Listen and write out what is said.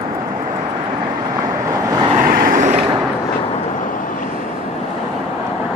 (no speech)